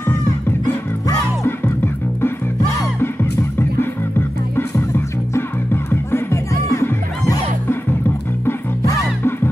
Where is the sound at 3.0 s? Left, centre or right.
Left.